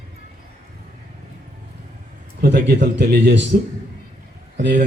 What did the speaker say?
కృతజ్ఞతలు తెలియజేస్తూ, అదేవిధంగా.